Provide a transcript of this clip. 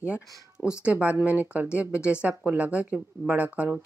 किया। उसके बाद मैंने कर दिया, जैसा आपको लगा कि बड़ा करो।